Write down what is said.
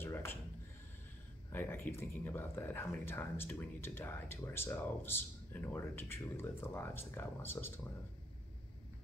Resurrection. I keep thinking about that. How many times do we need to die to ourselves in order to truly live the lives that God wants us to live?